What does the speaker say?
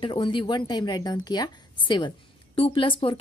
Only one time write down किया 7। 2 plus 4।